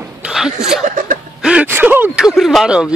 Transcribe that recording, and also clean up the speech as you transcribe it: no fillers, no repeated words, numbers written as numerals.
Co on kurwa robi?